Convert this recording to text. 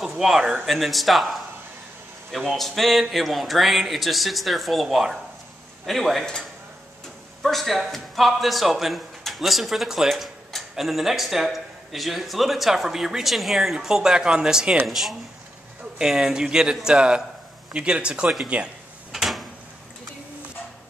With water and then stop. It won't spin, it won't drain, it just sits there full of water. Anyway, first step, pop this open, listen for the click, and then the next step is it's a little bit tougher, but you reach in here and you pull back on this hinge and you get it to click again.